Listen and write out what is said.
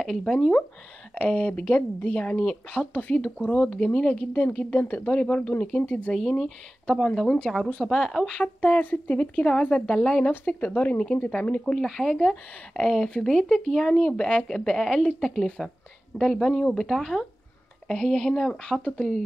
البانيو بجد يعني حاطه فيه ديكورات جميلة جدا جدا، تقدري برضو انك انت تزيني. طبعا لو انت عروسه بقى أو حتى ست بيت كده عايزه تدلعي نفسك، تقدري انك انت تعملي كل حاجة في بيتك يعني بأقل التكلفة. ده البانيو بتاعها. هي هنا حطت.